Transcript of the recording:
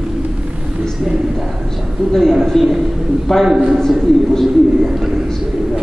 bestialità, diciamo. Tuttavia alla fine un paio di iniziative positive le ha prese.